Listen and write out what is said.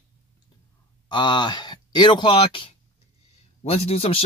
8 o'clock, went to do some